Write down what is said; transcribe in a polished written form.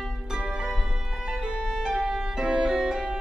(no speech)